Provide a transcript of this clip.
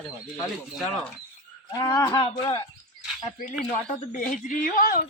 ખાલી ચાલો. હા, બોલો, આ પેલી નોટો તો બેહી જ રહી હો.